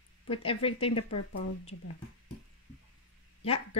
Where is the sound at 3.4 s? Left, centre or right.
Centre.